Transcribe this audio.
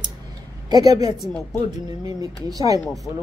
Gẹ́gẹ́ bí ẹ ti mọ̀ pé òdùn ni mímí kì í ṣàìmọ̀ fọlọ́.